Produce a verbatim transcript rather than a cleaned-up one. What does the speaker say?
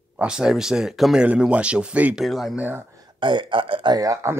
Our Savior said, come here, let me wash your feet. Peter like, man, I, I, I, I'm